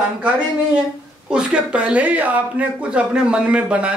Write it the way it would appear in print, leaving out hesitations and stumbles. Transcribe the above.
जानकारी नहीं है, उसके पहले ही आपने कुछ अपने मन में बना।